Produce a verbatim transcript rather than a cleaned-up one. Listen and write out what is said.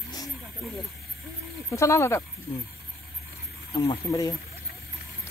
Nungsa na ladap. Ang masih mari ya.